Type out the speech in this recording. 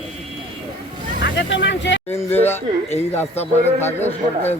আগে তো মানুষের ইন্দিরা এই রাস্তা পারে থাকে সরকার।